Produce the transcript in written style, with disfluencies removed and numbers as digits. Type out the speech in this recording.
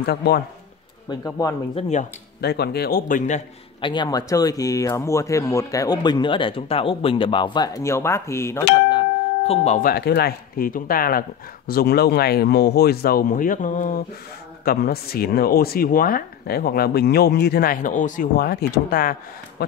Carbon, bình carbon mình rất nhiều. Đây còn cái ốp bình đây. Anh em mà chơi thì mua thêm một cái ốp bình nữa để chúng ta ốp bình để bảo vệ. Nhiều bác thì nói thật là không bảo vệ cái này thì chúng ta là dùng lâu ngày mồ hôi dầu mồ hôi nó cầm nó xỉn rồi oxy hóa đấy, hoặc là bình nhôm như thế này nó oxy hóa thì chúng ta có.